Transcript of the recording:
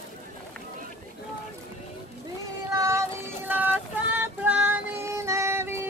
Bila, vila sa planine.